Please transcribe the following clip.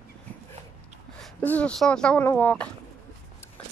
This is as slow as I want to walk.